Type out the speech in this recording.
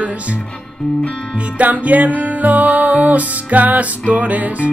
Y también los castores.